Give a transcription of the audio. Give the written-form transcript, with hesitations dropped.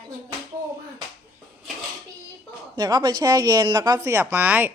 เหมือนปีโป้มาก ปีโป้ เดี๋ยวก็ไปแช่เย็นแล้วก็เสียบไม้